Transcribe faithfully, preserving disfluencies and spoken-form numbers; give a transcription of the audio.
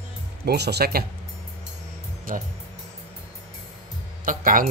Bốn sổ sách nha. Đây. Tất cả.